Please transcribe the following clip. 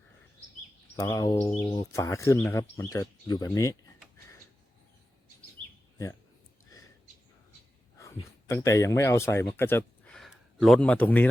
เราเอาฝาขึ้นนะครับ มันจะอยู่แบบนี้ เนี่ย ตั้งแต่ยังไม่เอาใส่มันก็จะ ล้นมาตรงนี้